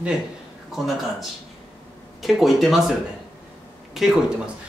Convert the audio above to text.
で、こんな感じ。結構いってますよね。結構いってます。